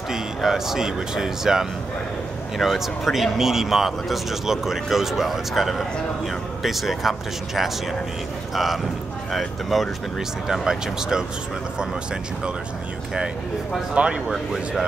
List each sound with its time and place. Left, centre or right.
0.1 s speech: centre
9.3 s speech: centre
13.9 s speech: centre